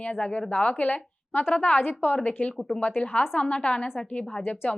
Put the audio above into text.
या जागेवर दावा केलाय. मात्र आता अजित पवार देखील कुटुंबातील हा सामना टाळण्यासाठी भाजपच्या